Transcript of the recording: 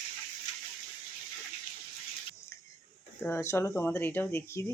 তো চলো তোমাদের এটাও দেখিয়ে দিই।